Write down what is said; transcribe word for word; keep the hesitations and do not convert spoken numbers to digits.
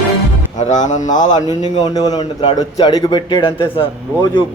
రానన్నాళ్ళు అన్యోన్యంగా ఉండేవాళ్ళం అండి. ఆడు వచ్చి అడుగు పెట్టాడు అంతే సార్. రోజు.